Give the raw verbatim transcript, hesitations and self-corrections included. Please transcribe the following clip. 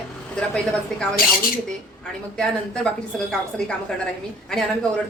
जरा पहिलं बाजू ते कामामध्ये आवरून घेते आणि मग त्यानंतर बाकीचे सगळं काम सगळी कामं करणार आहे मी. आणि अनामिका ओरड.